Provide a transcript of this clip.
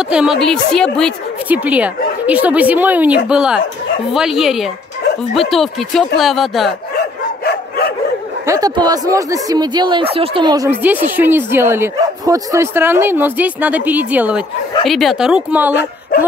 Животные могли все быть в тепле. И чтобы зимой у них была в вольере, в бытовке теплая вода. Это по возможности мы делаем все, что можем. Здесь еще не сделали. Вход с той стороны, но здесь надо переделывать. Ребята, рук мало.